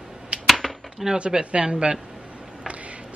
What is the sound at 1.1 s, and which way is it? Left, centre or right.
Speech, right.